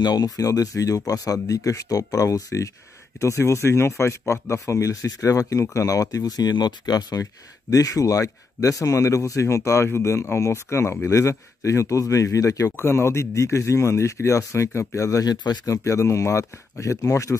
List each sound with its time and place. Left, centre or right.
0.4 s speech: left
3.2 s speech: left
7.7 s speech: left
12.7 s speech: left
15.0 s speech: left